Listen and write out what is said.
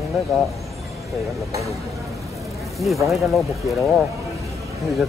Mek a hei kan la tawh a ni. Mi vang hi kan lo hmu fiah lo a mi.